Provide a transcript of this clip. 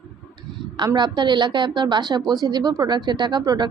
আমরা আপনার এলাকায় আপনার বাসায় পৌঁছে দিব। প্রোডাক্টের টাকা প্রোডাক্ট।